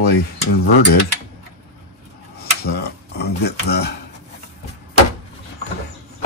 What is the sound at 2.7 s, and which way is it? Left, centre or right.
Speech, left.